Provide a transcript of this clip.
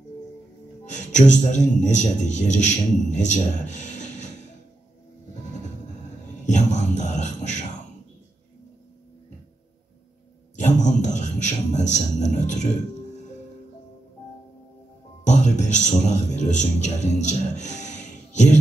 Gözlərin necədir, yerişin necə? Yaman darıxmışam. Yaman darıxmışam mən səndən ötürü. Bari bir soraq ver özün gəlincə.